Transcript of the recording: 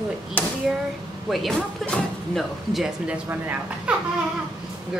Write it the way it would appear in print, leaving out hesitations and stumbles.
Easier. Wait, am I putting that? No, Jasmine, that's running out. Girl.